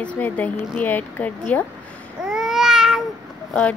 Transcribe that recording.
इसमें दही भी ऐड कर दिया और।